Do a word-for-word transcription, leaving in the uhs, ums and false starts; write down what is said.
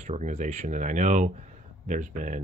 Organization. And I know there's been